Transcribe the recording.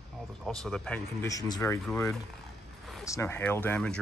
Also, the paint condition's very good. There's no hail damage.